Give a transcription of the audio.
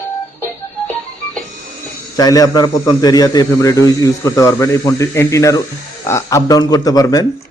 চাইলে আপনারা প্রত্যন্ত এরিয়াতে FM radio use করতে পারবেন। এই ফোনটির এন্টিনার আপ ডাউন করতে পারবেন।